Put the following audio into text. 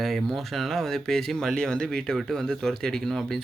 எமோஷனலாக வந்து பேசி மல்லியை வந்து வீட்டை விட்டு வந்து துரத்தி அடிக்கணும் அப்படின்னு.